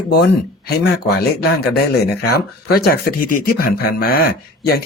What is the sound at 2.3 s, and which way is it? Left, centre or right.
Speech, left.